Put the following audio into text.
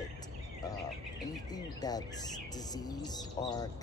Anything that's diseased or